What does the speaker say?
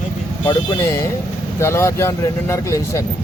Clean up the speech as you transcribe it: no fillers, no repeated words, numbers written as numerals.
పడుకుని తెల్లవారుజామున 2:30కు లేచాను.